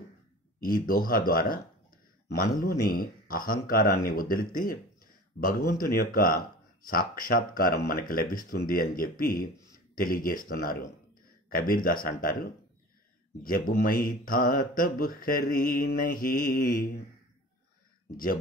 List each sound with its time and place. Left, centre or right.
0.7 s speech: left
18.1 s speech: left